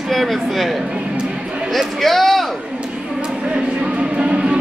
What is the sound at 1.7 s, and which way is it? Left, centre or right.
Speech, centre.